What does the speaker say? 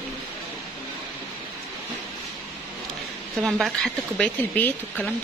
طبعا بقى حتى كوبايات البيت والكلام ده.